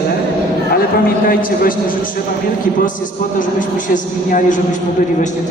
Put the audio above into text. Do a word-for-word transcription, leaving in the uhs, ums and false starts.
Ale pamiętajcie właśnie, że trzeba, Wielki Post jest po to, żebyśmy się zmieniali, żebyśmy byli właśnie.